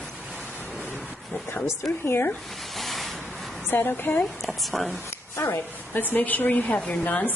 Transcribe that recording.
It comes through here. Is that okay? That's fine. All right. Let's make sure you have your non